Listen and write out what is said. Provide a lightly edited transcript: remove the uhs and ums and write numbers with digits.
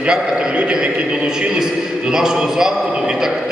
Дяка тим людям, які долучились до нашого заходу і так.